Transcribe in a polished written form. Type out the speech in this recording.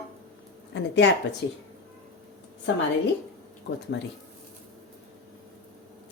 અને ત્યાર પછી સમારેલી કોથમરી.